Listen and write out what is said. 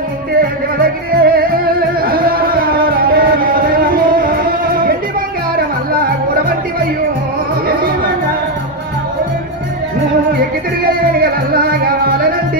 ఉంటే జమదగ్ని ఎండి బంగారం అల్లా కూరవంటి వయ్యో నువ్వు ఎక్కి తిరిగే ఏనుగలల్లా కావాలనంటే.